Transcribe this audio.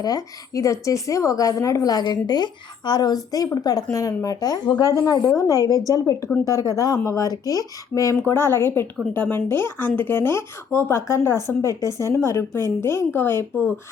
ఇది వచ్చేసి ఉగాది నాడు వ్లాగ్ అండి. ఆ రోజుతే ఇప్పుడు పెడుతున్నాను అనమాట. ఉగాది నాడు నైవేద్యాలు పెట్టుకుంటారు కదా అమ్మవారికి, మేము కూడా అలాగే పెట్టుకుంటామండి. అందుకనే ఓ పక్కన రసం పెట్టేసాను, మరిగిపోయింది. ఇంకోవైపు